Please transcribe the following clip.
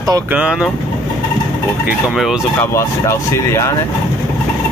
Tocando, porque como eu uso o cabo auxiliar, né?